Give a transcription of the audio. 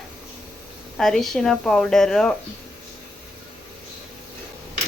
ಅರಿಶಿನ ಪೌಡರು.